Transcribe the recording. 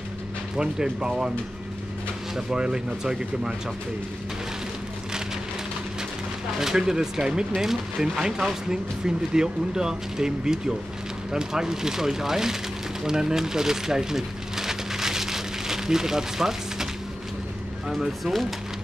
Von den Bauern der bäuerlichen Erzeugergemeinschaft Bailey. Dann könnt ihr das gleich mitnehmen. Den Einkaufslink findet ihr unter dem Video. Dann packe ich es euch ein und dann nehmt ihr das gleich mit. Geht ratzfatz. Einmal so.